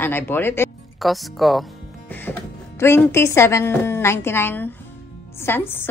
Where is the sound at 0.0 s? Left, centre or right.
Centre.